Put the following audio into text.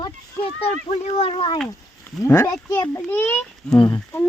ખેતર ફૂલી વરવાય. હે? બે ચેબલી. હમ.